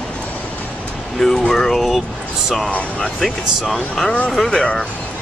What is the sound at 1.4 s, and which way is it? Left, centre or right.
Speech, centre.